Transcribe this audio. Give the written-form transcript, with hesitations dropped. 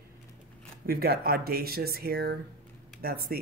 We've got Audacious here. That's the